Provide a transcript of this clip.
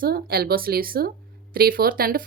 Elbow sleeves 3/4 and.